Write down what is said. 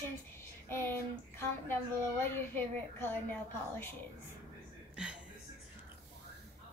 And comment down below what your favorite color nail polish is.